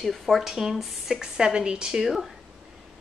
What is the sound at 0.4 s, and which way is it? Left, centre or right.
Speech, centre.